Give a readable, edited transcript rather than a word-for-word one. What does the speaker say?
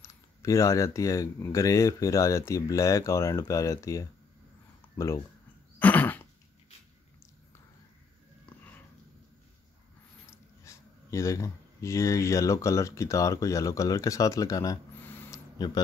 फिर आ जाती है ग्रे, फिर आ जाती है ब्लैक और एंड पे आ जाती है ब्लू। ये देखें, ये येलो कलर की तार को येलो कलर के साथ लगाना है। जो।